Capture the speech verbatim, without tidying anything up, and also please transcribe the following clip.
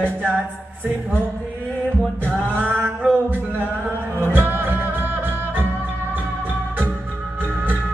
จัดสิบหกที่บนทางลูกหลาน